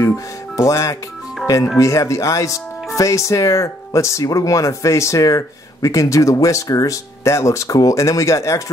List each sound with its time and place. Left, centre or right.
0.6 s speech: left